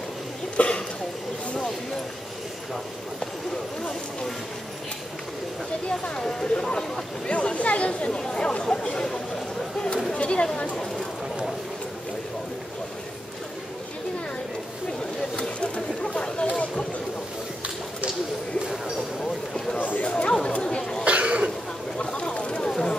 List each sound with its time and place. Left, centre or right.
0.6 s cough: left
5.9 s speech: left
8.2 s speech: centre
10.1 s a sound: left
15.6 s a sound: left
20.0 s chatter: left
21.0 s cough: right
21.9 s a sound: left
22.7 s run: centre